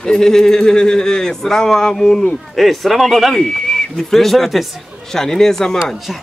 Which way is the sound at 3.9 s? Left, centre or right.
Centre.